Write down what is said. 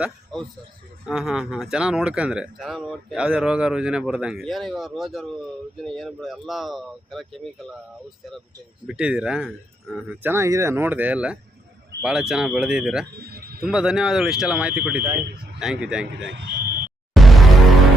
ಹೌದು ಸರ್, ಸಿಗುತ್ತೆ. ಹಾಂ, ಚೆನ್ನಾಗಿ ನೋಡ್ಕಂದ್ರೆ. ಚೆನ್ನಾಗಿ ನೋಡ್ಕೊಂಡು. ಯಾವುದೇ ರೋಗ ರುಜಿನ ಬರ್ದಂಗೆ. ಏನು ಇವಾಗ ರೋಜ ರುಜಿನ ಏನು ಬಿಡ, ಎಲ್ಲ ಕೆಲ ಕೆಮಿಕಲ್ ಔಷಧಿ ಎಲ್ಲ ಬಿಟ್ಟಿದ್ದೀವಿ. ಬಿಟ್ಟಿದ್ದೀರಾ? ಹಾಂ, ಚೆನ್ನಾಗಿದೆ, ನೋಡಿದೆ ಎಲ್ಲ, ಭಾಳ ಚೆನ್ನಾಗಿ ಬೆಳೆದಿದ್ದೀರಾ. ತುಂಬ ಧನ್ಯವಾದಗಳು ಇಷ್ಟೆಲ್ಲ ಮಾಹಿತಿ ಕೊಟ್ಟಿದ್ದಕ್ಕೆ. Thank you, thank you, thank you.